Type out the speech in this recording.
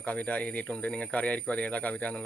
കവിത എഴുതിയിട്ടുണ്ട്. നിങ്ങൾക്കറിയായിരിക്കും അത് ഏതാ കവിത എന്നുള്ളത്.